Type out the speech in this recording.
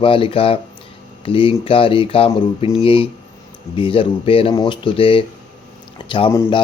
బాలిక క్లీంకారీ కామరూపిణ్యై బీజరూపే నమోస్తుతే. చాముండా.